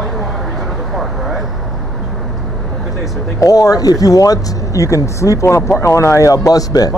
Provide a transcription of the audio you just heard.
Or if you want, you can sleep on a bus bench.